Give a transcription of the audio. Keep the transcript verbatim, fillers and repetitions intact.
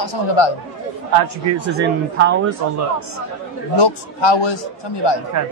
Something about him. Attributes as in powers or looks? Looks, powers. Tell me about him. Okay.